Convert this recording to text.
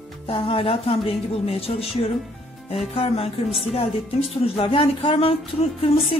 Ben hala tam rengi bulmaya çalışıyorum. Carmen kırmızısıyla elde ettiğimiz turuncular. Yani Carmen kırmızısı.